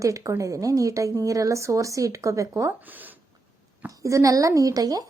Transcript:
ಇಟ್ಕೊಂಡಿದ್ದೀನಿ. ನೀಟಾಗಿ ನೀರೆಲ್ಲ ಸೋರಿಸಿ ಇಟ್ಕೋಬೇಕು. ಇದನ್ನೆಲ್ಲ ನೀಟಾಗಿ.